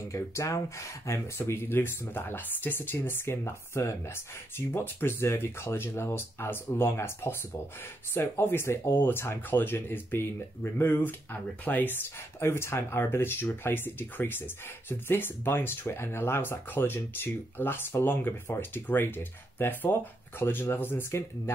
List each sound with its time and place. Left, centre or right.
0.1 s speech: left
1.4 s speech: left